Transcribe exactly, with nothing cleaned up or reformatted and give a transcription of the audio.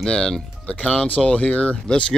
And then the console here, this is